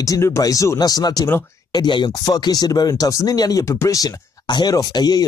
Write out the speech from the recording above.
Ɛti ne Brazil national team no ɛde ayɔnkofa akansie de bɛre ntam so ne nea no yɛ preparation ahead of ɛyɛ.